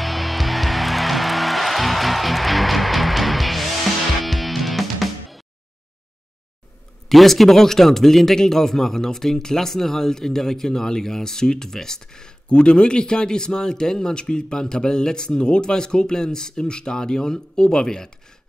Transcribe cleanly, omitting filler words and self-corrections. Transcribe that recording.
Die SG Barockstadt will den Deckel drauf machen auf den Klassenerhalt in der Regionalliga Südwest. Gute Möglichkeit diesmal, denn man spielt beim Tabellenletzten Rot-Weiß Koblenz im Stadion Oberwerth.